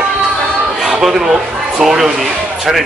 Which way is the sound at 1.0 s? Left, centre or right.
Centre.